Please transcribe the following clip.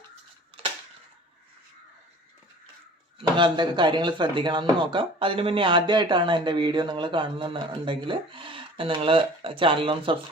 നിങ്ങൾ എന്തൊക്കെ കാര്യങ്ങൾ ശ്രദ്ധിക്കണമെന്ന് നോക്കാം. അതിനു മുന്നേ ആദ്യമായിട്ടാണ് എന്റെ വീഡിയോ നിങ്ങൾ കാണുന്നുണ്ടെങ്കിൽ നിങ്ങൾ ചാനലൊന്ന് സബ്സ്ക്രൈബ്.